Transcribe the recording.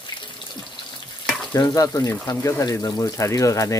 전사또님 삼겹살이 너무 잘 익어가네요.